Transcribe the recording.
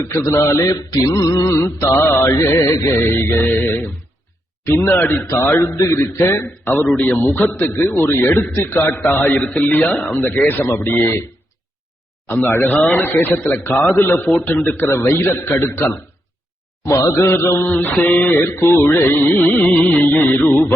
இருக்கிறதுனாலே பின் தாழகை, பின்னாடி தாழ்ந்து இருக்க அவருடைய முகத்துக்கு ஒரு எடுத்துக்காட்டாக இருக்கு இல்லையா அந்த கேசம். அப்படியே அந்த அழகான கேசத்துல காதுல போட்டுருக்கிற வைரக்கடுக்கன். மகரம் சேர்குழை.